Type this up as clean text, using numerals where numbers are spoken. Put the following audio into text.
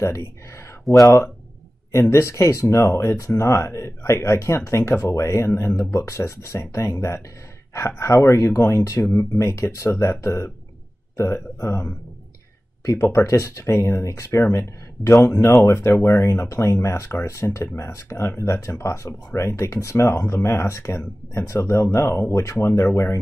Study? Well, in this case, no, it's not. I can't think of a way, and the book says the same thing, that how are you going to make it so that the people participating in an experiment don't know if they're wearing a plain mask or a scented mask? That's impossible, right? They can smell the mask, and so they'll know which one they're wearing.